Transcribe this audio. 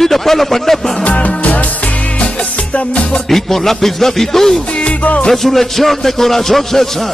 Palo Panama. Y por lápiz David, resurrección de corazón César.